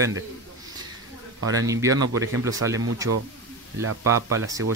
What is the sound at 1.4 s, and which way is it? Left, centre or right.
Speech, centre.